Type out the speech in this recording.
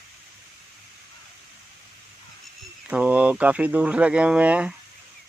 तो काफ़ी दूर लगे हुए हैं।